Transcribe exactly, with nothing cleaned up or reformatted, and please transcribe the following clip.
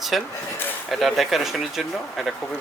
এটা ডেকোরেশনের জন্য এটা খুবই।